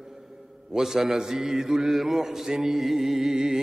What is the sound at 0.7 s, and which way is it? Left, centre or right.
Mantra, centre.